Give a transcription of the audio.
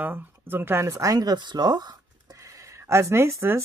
So ein kleines Eingriffsloch. Als nächstes